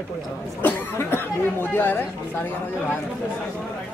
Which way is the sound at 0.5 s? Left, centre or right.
Left.